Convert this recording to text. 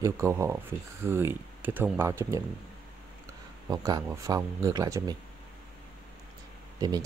Yêu cầu họ phải gửi cái thông báo chấp nhận vào cảng và phòng ngược lại cho mình để mình.